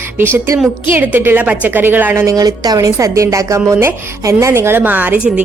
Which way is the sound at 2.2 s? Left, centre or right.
Right.